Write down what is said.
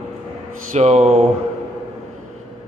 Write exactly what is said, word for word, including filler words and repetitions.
So.